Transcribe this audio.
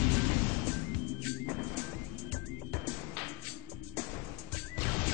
(no speech)